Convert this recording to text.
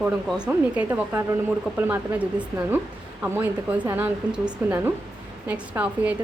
కోసం మీకైతే ఒక 2-3 కుప్పలు మాత్రమే చూపిస్తున్నాను. అమ్మో ఇంత కోసానా అనుకుని చూసుకున్నాను. నెక్స్ట్ కాఫీ అయితే.